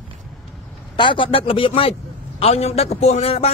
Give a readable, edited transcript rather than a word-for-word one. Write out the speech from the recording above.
តើគាត់ដឹករបៀបម៉េចឲ្យខ្ញុំដឹកកម្ពស់ណាបាន?